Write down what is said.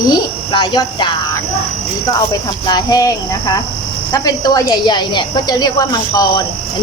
นี้ปลายอดจากอันนี้ก็เอาไปทำปลาแห้งนะคะ ถ้าเป็นตัวใหญ่ ๆ เนี่ยก็จะเรียกว่ามังกร